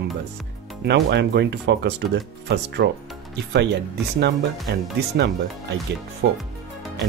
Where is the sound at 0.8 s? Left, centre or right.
Right.